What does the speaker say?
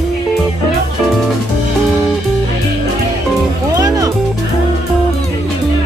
Bueno.